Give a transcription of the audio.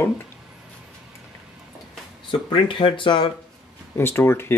So print heads are installed here.